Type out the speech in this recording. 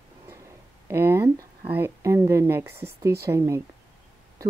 And in the next stitch I make 2